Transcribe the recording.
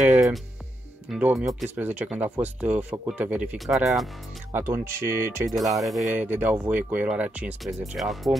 În 2018, când a fost făcută verificarea, atunci cei de la ARR dădeau voie cu eroarea 15. Acum